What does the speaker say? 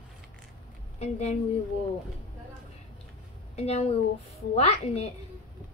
And then we will flatten it.